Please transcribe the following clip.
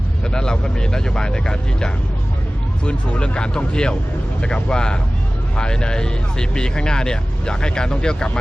ฉะนั้นเราก็มีนโยบายในการที่จะ ฟื้นฟูเรื่องการท่องเที่ยวนะครับว่าภายใน 4 ปีข้างหน้าเนี่ยอยากให้การท่องเที่ยวกลับมา